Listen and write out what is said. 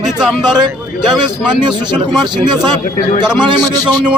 आमदार आहे. ज्यावेळेस माननीय सुशीलकुमार शिंदे साहेब करमाळ्यामध्ये जाऊन निवडणूक.